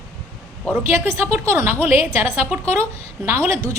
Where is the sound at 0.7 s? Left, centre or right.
Right.